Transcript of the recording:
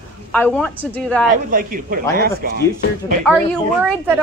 I want to do that. I would like you to put a mask on. Future to Are you worried that